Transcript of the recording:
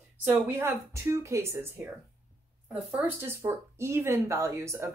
So we have two cases here. The first is for even values of